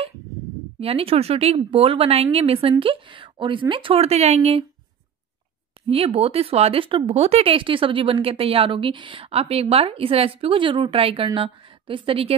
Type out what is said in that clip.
यानी छोटी छोटी बॉल बनाएंगे बेसन की और इसमें छोड़ते जाएंगे। ये बहुत ही स्वादिष्ट और बहुत ही टेस्टी सब्जी बनके तैयार होगी। आप एक बार इस रेसिपी को ज़रूर ट्राई करना। तो इस तरीके।